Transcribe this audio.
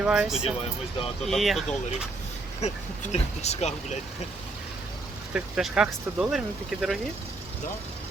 Сподіваємось, да, то там 100 доларів. В тих пташках, блядь. В тих пташках 100 доларів, вони такі дорогі. Да?